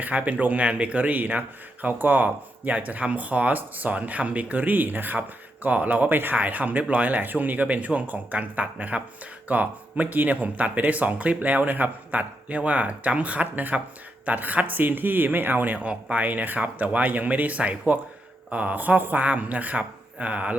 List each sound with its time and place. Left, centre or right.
0.0 s speech: right